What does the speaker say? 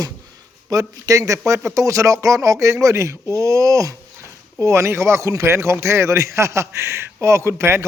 เปิดเก่งแต่เปิดประตูสะเดาะกลอนออกเองด้วยนี่ โอ้ โอ้ อันนี้เขาว่าขุนแผนของแท้ตัวนี้ โอ้ ขุนแผน